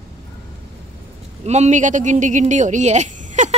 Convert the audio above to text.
Mummy का तो गिंडी गिंडी हो रही है।